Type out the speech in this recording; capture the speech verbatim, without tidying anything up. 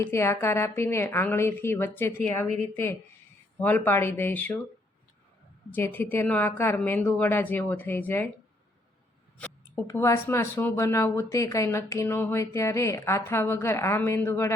રીતે આકાર આપીને આંગળીથી વચ્ચેથી આવી રીતે હોલ પાડી દઈશું, જેથી તેનો આકાર મેંદુવડા જેવો થઈ જાય. ઉપવાસમાં શું બનાવવું તે કાંઈ નક્કી ન હોય ત્યારે આથા વગર આ મેંદુવડા.